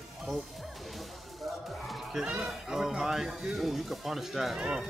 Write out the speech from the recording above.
Poke. Kick, low, high. Ooh, you can punish that. Oh.